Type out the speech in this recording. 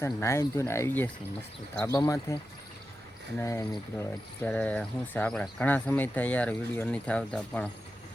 નાહી ધોઈને આવી ગયા છે મસ્ત ધાબામાંથી. અને મિત્રો, અત્યારે શું છે, આપણે ઘણા સમયથી યાર વિડીયો નથી આવતા, પણ.